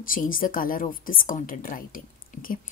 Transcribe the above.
Change the color of this content writing. Okay.